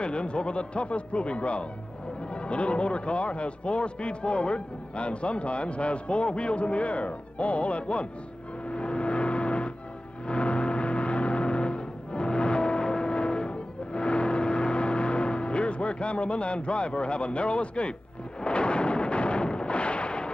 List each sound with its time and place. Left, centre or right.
0.0 s a man's voice: left
8.6 s vehicle: left
18.4 s a sound: left